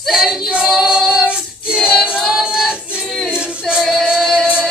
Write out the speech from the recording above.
Señor, quiero decirte.